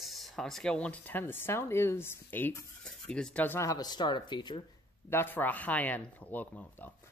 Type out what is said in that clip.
On a scale of 1 to 10, the sound is 8 because it does not have a startup feature. That's for a high-end locomotive, though.